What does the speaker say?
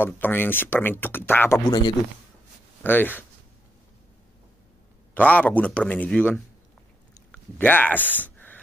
Lontong yang si permen itu, kita apa gunanya itu? Itu apa guna permen itu ya kan? Gas.